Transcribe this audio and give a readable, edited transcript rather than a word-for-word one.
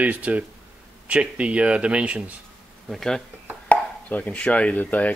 These to check the dimensions, okay? So I can show you that they